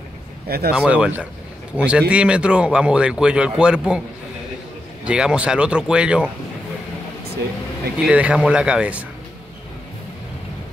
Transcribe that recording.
Vamos de vuelta. Un centímetro, vamos del cuello al cuerpo. Llegamos al otro cuello. Sí. Y le dejamos la cabeza.